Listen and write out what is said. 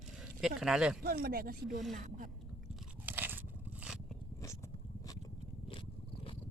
เผ็ดขนาดเลย ทนมาแดกก็สิโดนน้ำครับ